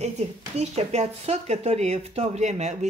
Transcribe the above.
Этих 1500, которые в то время.